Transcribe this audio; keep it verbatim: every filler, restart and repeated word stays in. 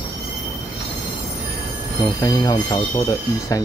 从三星号潮州的一三。